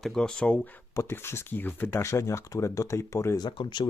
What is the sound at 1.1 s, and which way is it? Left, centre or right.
Speech, left.